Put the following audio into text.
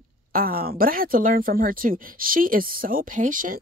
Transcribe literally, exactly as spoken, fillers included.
Um, but I had to learn from her too. She is so patient.